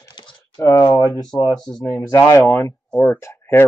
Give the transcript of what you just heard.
Oh, I just lost his name. Zion or